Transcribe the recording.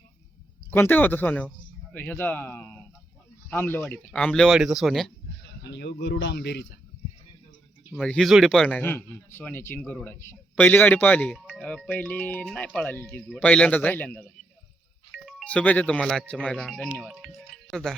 कोणत्या गावचा सोन्या हो? ह्याचा आमलवाडीचा. आंबलेवाडीचा सोन्या. आणि ह्यो गरुड आंबेरीचा. म्हणजे ही जोडी पळणार का? सोन्याची आणि गरुडाची. पहिली गाडी पाहिली? पहिली नाही पळाली ती जोड. पहिल्यांदाच आहे? पहिल्यांदाच आहे. शुभेच्छा तुम्हाला आजच्या मैदान. धन्यवाद. दादा.